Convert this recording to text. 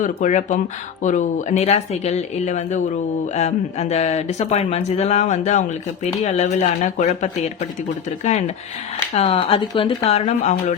ஒரு குழப்பம், ஒரு நிராசைகள், இல்லை வந்து ஒரு அந்த டிசப்பாயின்மெண்ட்ஸ், இதெல்லாம் வந்து அவங்களுக்கு பெரிய அளவிலான குழப்பத்தை ஏற்படுத்தி கொடுத்துருக்கு. அண்ட் அதுக்கு வந்து காரணம் அவங்களோட.